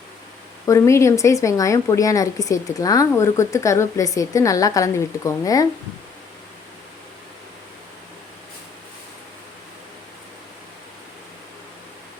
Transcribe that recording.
ஒரு medium size வெங்காயம் பொடியாக நறுக்கி சேர்த்துக்கலாம். ஒரு கொத்து கருவேப்பிலை சேர்த்து நல்லா கலந்து விட்டுக்கோங்க.